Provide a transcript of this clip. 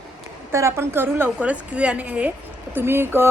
तर आपण करू लवकरच Q&A. तुम्ही.